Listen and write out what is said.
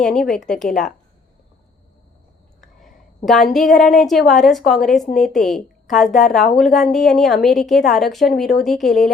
यांनी व्यक्त केला. गांधी घराण्याचे वारस काँग्रेस नेते खासदार राहुल गांधी यांनी अमेरिकेत आरक्षण विरोधी केलेल्या.